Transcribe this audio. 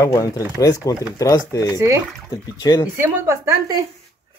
Agua, entre el fresco, entre el traste, Sí. El pichel. Hicimos bastante.